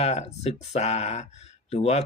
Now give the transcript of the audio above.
ศึกษา หรือว่า